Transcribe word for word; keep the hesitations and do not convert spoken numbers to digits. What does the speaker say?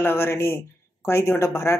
वरनी कोई दियोंडो भरा।